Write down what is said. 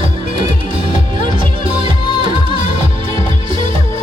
ধরছি মোরা।